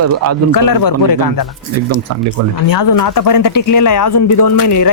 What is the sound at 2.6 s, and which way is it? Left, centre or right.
Speech, left.